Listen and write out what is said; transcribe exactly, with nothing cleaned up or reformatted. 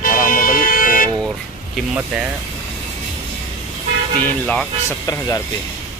अठारह मॉडल और कीमत है तीन लाख सत्तर हज़ार रुपये।